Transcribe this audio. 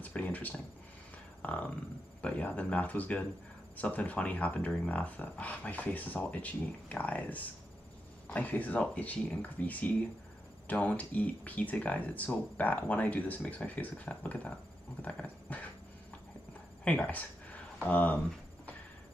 It's pretty interesting. But yeah, then math was good. Something funny happened during math. Oh, my face is all itchy, guys. My face is all itchy and greasy. Don't eat pizza, guys. It's so bad. When I do this, it makes my face look fat. Look at that. Look at that, guys. Hey, guys.